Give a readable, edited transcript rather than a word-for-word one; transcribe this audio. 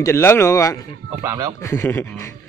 Trình lớn luôn các bạn. Út làm đấy Út.